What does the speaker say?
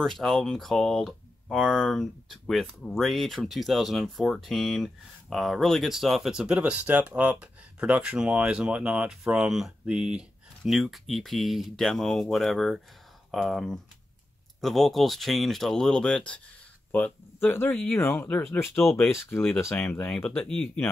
First album called Armed with Rage from 2014. Really good stuff. It's a bit of a step up production-wise and whatnot from the Nuke EP demo, whatever. The vocals changed a little bit, but they're you know, they're still basically the same thing. But that you know,